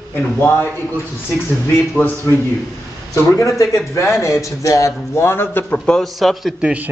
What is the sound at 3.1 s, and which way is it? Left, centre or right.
A man's voice, left.